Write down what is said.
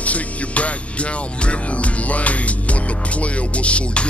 Take you back down memory lane when the player was so young.